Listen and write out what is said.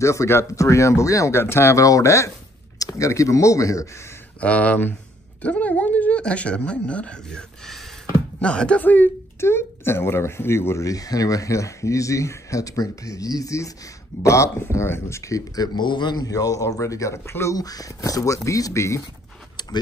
Definitely got the 3M, but we don't got time for all that. We got to keep it moving here. Definitely worn these yet? Actually, I might not have yet. No, I definitely did. Yeah, whatever. What it is. Anyway, yeah, Yeezy. Had to bring a pair of Yeezys. Bop. All right, let's keep it moving. Y'all already got a clue as to what these be.